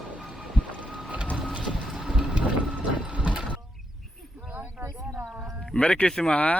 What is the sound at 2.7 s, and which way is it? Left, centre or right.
Vehicle, right.